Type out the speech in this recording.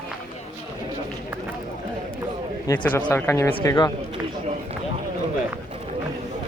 Nie chcesz owczarka niemieckiego?